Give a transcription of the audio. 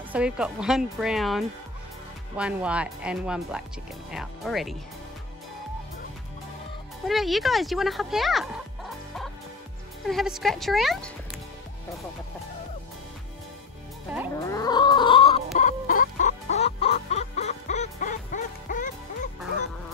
So we've got one brown, one white and one black chicken out already. What about you guys? Do you want to hop out and have a scratch around? Okay.